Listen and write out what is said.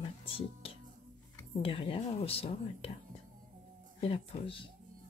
Guerrière, elle ressort la carte et la pose.